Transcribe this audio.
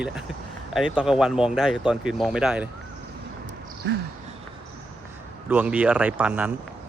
แหละ อันนี้ตอนกลางวันมองได้ตอนคืนมองไม่ได้เลย ดวงดีอะไรปานนั้น